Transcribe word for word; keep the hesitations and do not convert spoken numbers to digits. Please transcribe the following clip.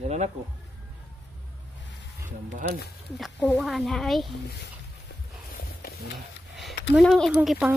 Yan anak ko. Sambahan. Dakuha na ay. Munang imong gipang.